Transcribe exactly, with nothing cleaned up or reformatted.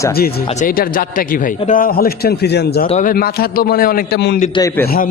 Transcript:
জি জি। আচ্ছা, এটার জাতটা কি ভাই? এটা হলস্টেইন ফ্রিজিয়ান জাত। তবে ভাই মাথা তো মানে অনেকটা মুন্ডির টাইপের। হ্যাঁ।